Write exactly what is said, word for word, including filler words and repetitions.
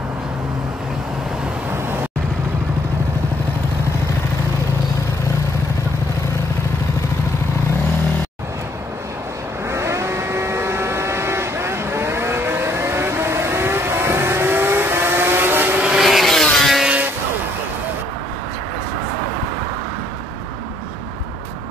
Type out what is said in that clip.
(no speech)